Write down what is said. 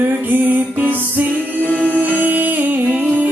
Deep sea.